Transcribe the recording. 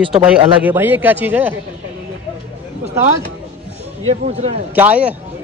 तो भाई अलग है भाई, ये क्या चीज़ है? उस्ताद ये पूछ रहे हैं क्या है ये?